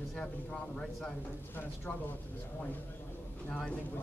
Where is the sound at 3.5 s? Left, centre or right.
Centre.